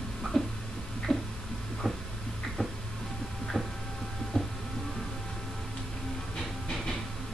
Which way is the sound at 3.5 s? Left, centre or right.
Centre.